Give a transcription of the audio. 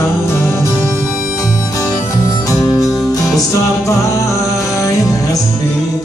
Well, stop by and ask me.